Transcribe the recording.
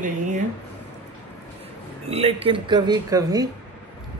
नहीं है, लेकिन कभी कभी।